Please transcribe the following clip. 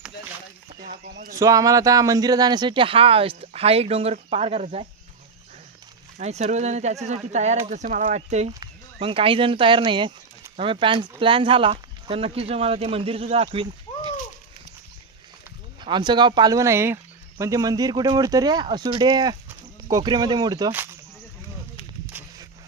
So आम्हाला आता मंदिरात जाण्यासाठी हा हा एक डोंगर पार करायचा आहे आणि सर्वजण त्याच्यासाठी तयार आहेत असं मला वाटतंय, पण काही जण तयार नाही आहेत. त्यामुळे प्लॅन झाला तर नक्कीच तुम्हाला ते मंदिरसुद्धा दाखवीन. आमचं गाव पालवण आहे, पण ते मंदिर कुठे मोडतं रे? असुर्डे कोकरेमध्ये मोडतं.